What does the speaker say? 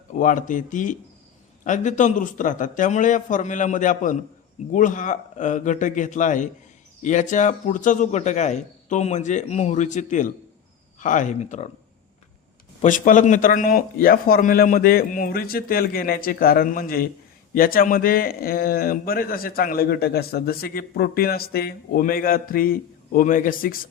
वाढते, ती अगदी तंदुरुस्त राहतात. त्यामुळे या फॉर्म्युलामध्ये आपण गूळ हा घटक घेतला आहे. याच्या पुढचा जो घटक आहे तो म्हणजे मोहरीचे तेल हा आहे. मित्रांनो, पशुपालक मित्रांनो, या फॉर्म्युल्यामध्ये मोहरीचे तेल घेण्याचे कारण म्हणजे याच्यामध्ये बरेच असे चांगले घटक असतात, जसे की प्रोटीन असते, ओमेगा 3, ओमेगा 6.